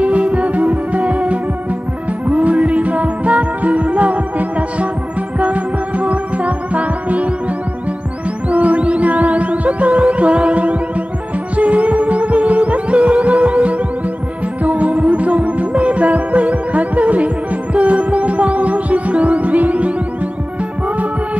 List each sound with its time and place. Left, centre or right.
0.0 s music: right
8.5 s throbbing: right
11.5 s music: right